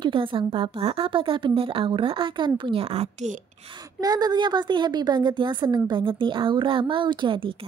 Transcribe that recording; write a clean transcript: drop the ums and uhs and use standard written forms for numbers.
Juga sang papa, apakah benar Aura akan punya adik? Nah, tentunya pasti happy banget ya, seneng banget nih Aura mau jadi.